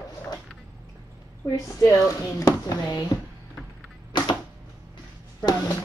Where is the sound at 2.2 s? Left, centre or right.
Left.